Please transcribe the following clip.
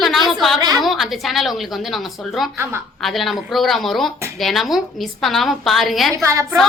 பண்ணாம பார்க்கணும். அந்த சேனல் உங்களுக்கு வந்து நாங்க சொல்றோம். ஆமா. அதுல நம்ம ப்ரோக்ராம் வரும், தினமும் மிஸ் பண்ணாம பாருங்க. இப்ப அந்த.